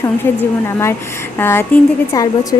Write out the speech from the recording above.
সংসার জীবন আমার 3 থেকে 4 বছর।